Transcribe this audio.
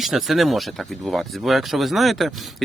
Це не може так відбуватись, бо якщо ви знаєте,